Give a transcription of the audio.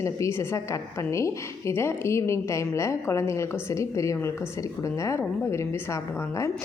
சின்ன பீசஸாக கட் பண்ணி இதை ஈவினிங் டைமில் குழந்தைங்களுக்கும் சரி பெரியவங்களுக்கும் சரி கொடுங்க. ரொம்ப விரும்பி சாப்பிடுவாங்க.